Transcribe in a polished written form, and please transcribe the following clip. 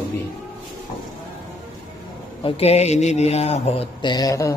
Oke, ini dia hotel.